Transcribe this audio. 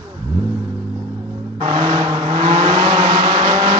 (no speech)